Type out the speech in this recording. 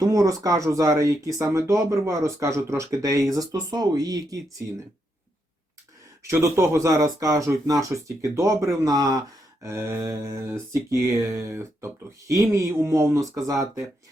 Тому розкажу зараз, які саме добрива, розкажу трошки, де я їх застосовую і які ціни. Щодо того, зараз кажуть, на що стільки добрив, на стільки, тобто хімії, умовно сказати.